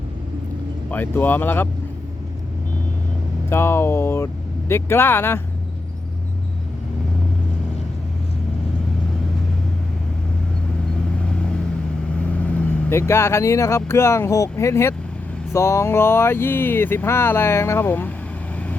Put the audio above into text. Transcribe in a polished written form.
ปล่อยตัวมาแล้วครับ เจ้าเด็กกล้านะ เด็กกล้าคันนี้นะครับ เครื่อง 6 HH 225 แรงนะครับผม